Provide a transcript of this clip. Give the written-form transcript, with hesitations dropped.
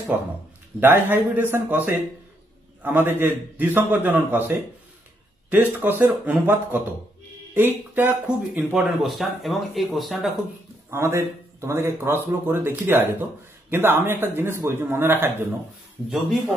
প্রশ্ন, ডাইহাইব্রিডেশন কষের আমাদের যে দ্বিসংকর জনন কষে টেস্ট কষের অনুপাত কত? এইটা খুব ইম্পর্টেন্ট কোশ্চেন এবং এই কোশ্চেনটা খুব আমাদের তোমাদেরকে ক্রসগুলো করে দেখিয়ে দেওয়া যেত, কিন্তু আমি একটা জিনিস বলছি মনে রাখার জন্য, যদি